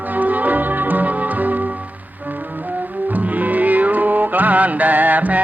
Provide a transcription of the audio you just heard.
ผิวกลานแดดแ